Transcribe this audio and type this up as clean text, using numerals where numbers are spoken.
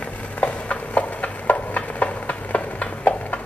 (no speech)